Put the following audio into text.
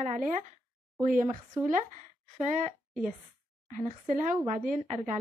عليها وهي مغسولة، ف yes هنغسلها وبعدين ارجع.